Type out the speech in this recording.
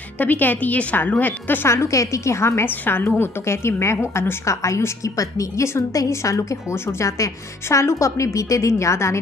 तभी कहती ये शालू है, तो शालू कहती कि हाँ मैं शालू हूँ। तो कहती मैं हूँ अनुष्का, आयुष की पत्नी। ये सुनते ही शालू के होश उड़ जाते हैं। शालू को अपने बीते दिन याद आने।